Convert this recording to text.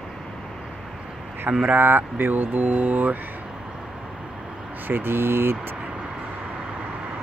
حمراء بوضوح شديد.